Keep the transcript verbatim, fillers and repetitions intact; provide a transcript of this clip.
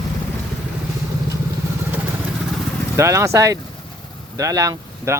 Dra lang aside. Dra lang. Dra.